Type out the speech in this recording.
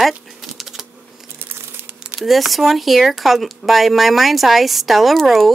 This one here called by My Mind's Eye Stellarose.